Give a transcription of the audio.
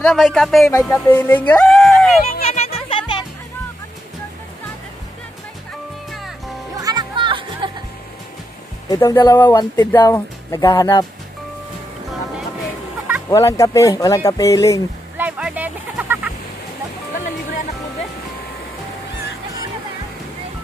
Na may kape, may kapeling. Ay! Feeling niya nandun sa tent. Yung anak mo. Itong dalawa wanted daw, naghahanap. Walang kape, walang kapeling. Live or dead. Libre anak mo, be.